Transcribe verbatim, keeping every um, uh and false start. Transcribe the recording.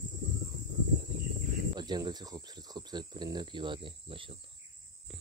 और जंगल से खूबसूरत खूबसूरत परिंदों की आवाज़ें, माशाअल्लाह।